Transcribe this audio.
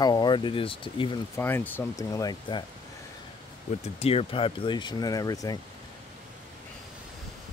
How hard it is to even find something like that with the deer population and everything.